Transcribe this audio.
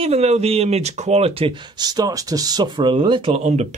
Even though the image quality starts to suffer a little under